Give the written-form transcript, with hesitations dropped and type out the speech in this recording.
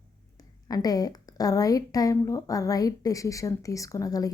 అంటే రైట్ టైంలో right decision తీసుకునగలిగే.